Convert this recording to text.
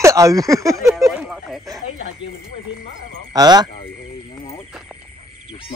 Ừ. Ý là chiều mình cũng quay phim mất hả bộ? Ừ. Trời ơi, nó mối.